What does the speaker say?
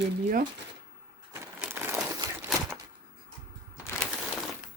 Geliyor.